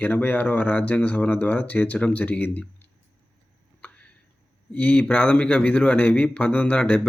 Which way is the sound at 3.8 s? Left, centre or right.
Centre.